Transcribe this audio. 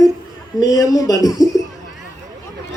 เมียมึงบัดนี้